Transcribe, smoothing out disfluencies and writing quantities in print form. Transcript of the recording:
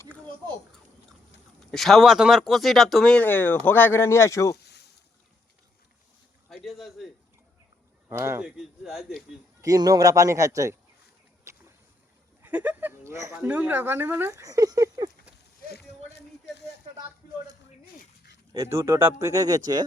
সাওয়া তোমার কচিটা তুমি হোগায় করে নিয়ে আসো। হ্যাঁ, কি নোংরা পানি খাচ্ছে। নোংরা পানি মানে? এই দুটোটা পেকে গেছে।